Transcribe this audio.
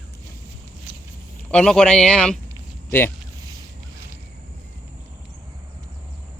อ่อนมาคนอะไรเนี่ยครับ เดี๋ยว